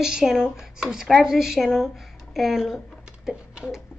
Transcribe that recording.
Channel, subscribe to this channel, and.